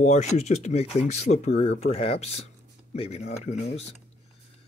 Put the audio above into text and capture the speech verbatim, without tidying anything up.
Washers just to make things slipperier, perhaps. Maybe not, who knows.